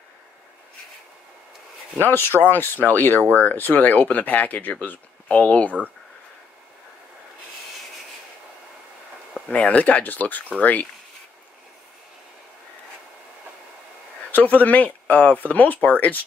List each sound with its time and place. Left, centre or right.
2.0 s speech: left; by 5.7 s centre
9.5 s speech: centre
14.3 s speech: left